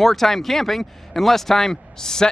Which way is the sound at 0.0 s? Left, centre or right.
Centre.